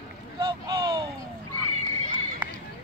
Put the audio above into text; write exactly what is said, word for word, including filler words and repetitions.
Go! Oh!